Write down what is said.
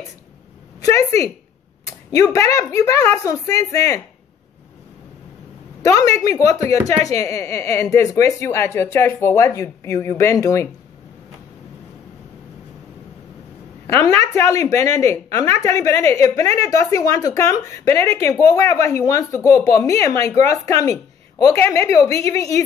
Tracy, you better have some sense, eh? Don't make me go to your church and disgrace you at your church for what you've been doing. I'm not telling Benedict. I'm not telling Benedict. If Benedict doesn't want to come, Benedict can go wherever he wants to go. But me and my girls coming. Okay, maybe it'll be even easier.